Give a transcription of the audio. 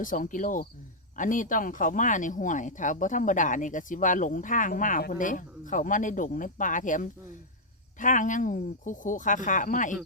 2 กิโล อันนี้ต้องเข้ามาในห้วยถ้าบ่ธรรมดานี่ก็สิว่าหลงทางมาพุ่นเด้เข้ามาในดงในป่าแถม ทางยังคุคุคะคะมาอีก